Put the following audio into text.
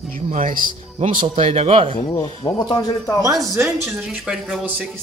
Demais. Vamos soltar ele agora? Vamos lá. Vamos botar onde ele tá. Mas antes a gente pede pra você que